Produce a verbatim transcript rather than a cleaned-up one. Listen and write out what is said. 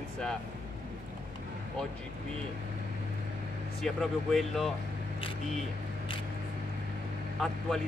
Oggi qui sia proprio quello di attualizzare.